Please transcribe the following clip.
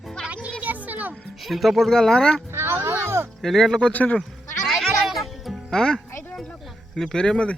Walking చేస్తున్నాం. ఇంత పొద్దుగాలనారా? ఎన్ని గంటలకు వచ్చిండ్రు? ఆ? నీ పేరేమది?